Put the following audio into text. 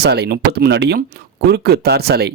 சாலை 33 அடியும், குறுக்கு தார் சாலை.